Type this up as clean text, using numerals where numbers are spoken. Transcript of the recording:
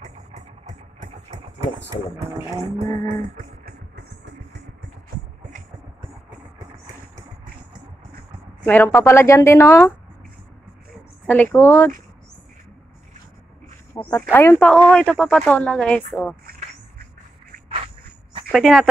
Ayan na. Mayroon pa pala dyan din, oh. Sa likod. Ayun pa, oh. Ito pa patola, guys, oh. Pwede na to.